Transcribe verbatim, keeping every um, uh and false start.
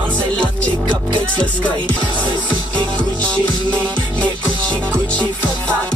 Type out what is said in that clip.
Sy laat jy cupcakes lus kry. Sy soek die Gucci nie, nee, Gucci, Gucci vir wat?